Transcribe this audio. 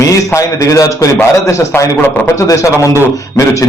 మీ స్థాయిని దిగజార్చుకొని భారతదేశ స్థాయిని కూడా ప్రపంచ దేశాల ముందు మీరు.